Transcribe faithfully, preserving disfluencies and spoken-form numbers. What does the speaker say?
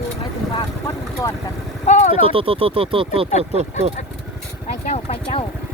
หมายถึงว่าคนก่อนกัน โตโตโตโตโตโตโตโตโตโต ไปเจ้าไปเจ้า